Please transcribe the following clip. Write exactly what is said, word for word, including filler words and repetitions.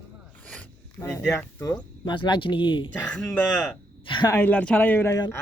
এই দেখ তো। মাছ লাগছে নাকি? চান্দা। আইলার ছাড়াই এবার।